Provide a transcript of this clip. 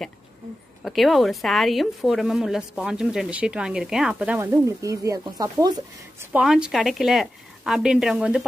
ஓகேவா? ஒரு சாரியும் 4 mm உள்ள ஸ்பாஞ்சும் 2 ஷீட் வாங்கியிருக்கேன். அப்போ தான் வந்து உங்களுக்கு ஈஸியாக இருக்கும். சப்போஸ் ஸ்பாஞ்ச் கிடைக்கல அப்படின்றவங்க வந்து.